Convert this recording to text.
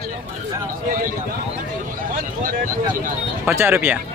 50 રૂપિયા.